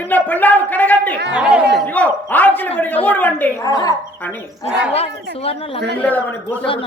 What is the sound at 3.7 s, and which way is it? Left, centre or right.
Music, left.